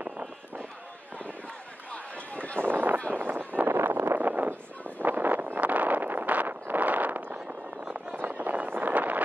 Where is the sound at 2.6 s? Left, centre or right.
Right.